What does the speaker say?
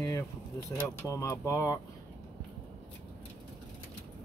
Here, this will help form our bark.